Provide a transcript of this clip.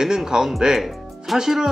되는 가운데 사실은.